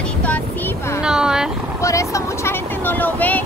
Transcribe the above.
Así va. No. Por eso mucha gente no lo ve.